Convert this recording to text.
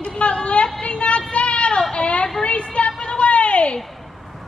Think about lifting that saddle every step of the way.